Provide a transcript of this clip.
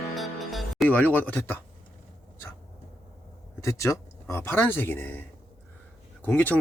완료가 됐다. 자, 됐죠? 아, 파란색이네. 공기청.